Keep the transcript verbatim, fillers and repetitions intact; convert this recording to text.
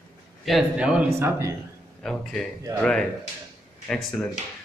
Yes, they are always happy. Okay, Yeah. right. Excellent.